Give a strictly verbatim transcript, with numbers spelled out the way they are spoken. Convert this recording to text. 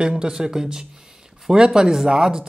Perguntas frequentes foi atualizado.